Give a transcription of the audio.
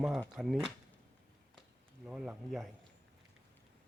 มากคันนี้ ล้อหลังใหญ่